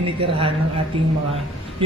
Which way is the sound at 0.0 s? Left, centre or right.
Centre.